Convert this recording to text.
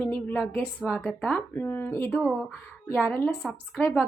Mini ವ್ಲಾಗ್ಗೆ ಸ್ವಾಗತ. ಇದು ಯಾರೆಲ್ಲ ಸಬ್ಸ್ಕ್ರೈಬ್.